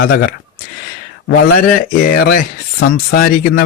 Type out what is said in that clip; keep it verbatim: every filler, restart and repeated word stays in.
ജാതകർ വളരെ ഏറെ സംസാരിക്കുന്ന.